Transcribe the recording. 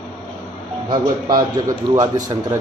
भगवत पाद जगत गुरु आदि शंकर।